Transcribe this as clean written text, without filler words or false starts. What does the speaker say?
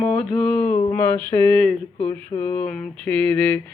মধু মাসের কুসুম ছিঁড়ে।